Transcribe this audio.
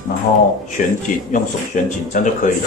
然后旋紧，用手旋紧，这样就可以了。